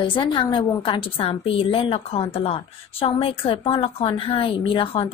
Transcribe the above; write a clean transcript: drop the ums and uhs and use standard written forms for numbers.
เส้นทางในวงการ 13 ปีเล่นละครตลอด ช่องไม่เคยป้อนละครให้ มีละคร